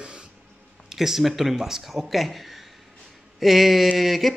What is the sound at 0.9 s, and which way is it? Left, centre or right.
A man's voice, centre.